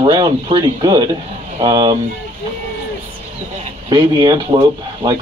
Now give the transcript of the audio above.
Around pretty good. Baby antelope like